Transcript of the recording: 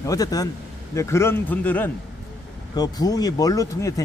어쨌든 이제 그런 분들은 그 부흥이 뭘로 통해.